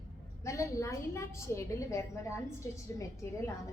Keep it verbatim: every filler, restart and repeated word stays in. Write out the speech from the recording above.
നല്ല ലൈലാക്ക് ഷെയ്ഡിൽ വരുന്ന ഒരു അൺസ്റ്റിച്ച്ഡ് മെറ്റീരിയൽ ആണ്.